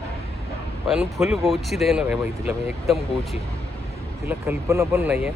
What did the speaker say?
पण फुल गोची देणार आहे बाई तिला मी, एकदम गोची. तिला कल्पना पण नाही आहे.